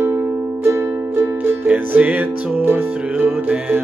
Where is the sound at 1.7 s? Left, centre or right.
Right.